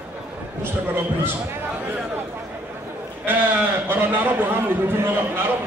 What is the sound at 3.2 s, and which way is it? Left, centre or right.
A man's voice, right.